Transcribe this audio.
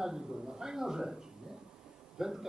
go, no fajnŏ rzecz, niy? Wędka